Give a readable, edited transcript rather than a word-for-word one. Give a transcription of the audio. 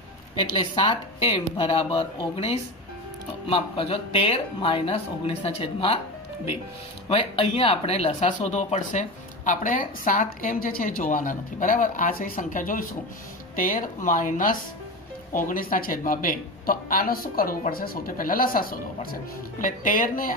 એટલે 7 એમ બરાબર 19, માફ કરજો, 13 માઇનસ 19ના છેદમાં 2. હવે અહીંયા આપણે લસા શોધવો પડશે. આપણે 7 એમ જે છે એ જોવાના નથી, બરાબર? આ છે સંખ્યા જોઈશું, 13 માઇનસ 19ના છેદમાં 2. તો આને શું કરવું પડશે? સૌથી પહેલાં લસા શોધવો પડશે. એટલે 13ને